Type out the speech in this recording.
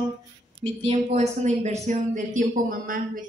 Mi tiempo es una inversión del tiempo mamá de.